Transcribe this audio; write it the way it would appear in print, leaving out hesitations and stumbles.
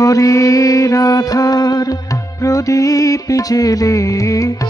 ঘরের আধার প্রদীপ জেলে।